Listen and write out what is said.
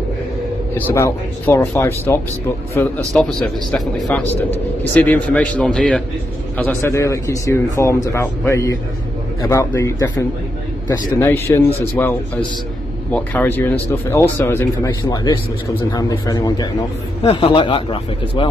It's about 4 or 5 stops, but for a stopper service it's definitely fast. And you see the information on here. As I said earlier, it keeps you informed about the different destinations as well as what carriage you're in and stuff. It also has information like this, which comes in handy for anyone getting off. I like that graphic as well.